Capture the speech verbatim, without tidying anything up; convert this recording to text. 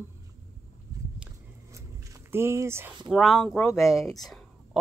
These round grow bags.